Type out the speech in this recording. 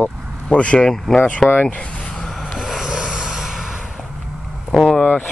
What a shame. Nice find. Alright.